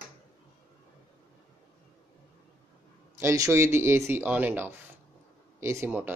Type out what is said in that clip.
I'll show you the AC on and off AC motor.